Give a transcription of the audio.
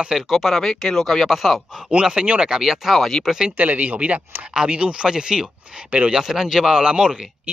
Acercó para ver qué es lo que había pasado. Una señora que había estado allí presente le dijo: mira, ha habido un fallecido, pero ya se la han llevado a la morgue.